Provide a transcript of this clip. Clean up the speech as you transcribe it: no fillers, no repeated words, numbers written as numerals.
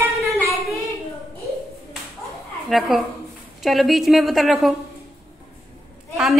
रखो, चलो बीच में बोतल रखो। आमने।